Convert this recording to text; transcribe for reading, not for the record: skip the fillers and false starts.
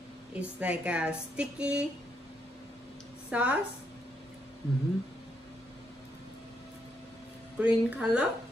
It's like a sticky sauce. Green color.